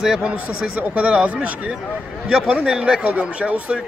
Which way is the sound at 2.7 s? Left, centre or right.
Centre.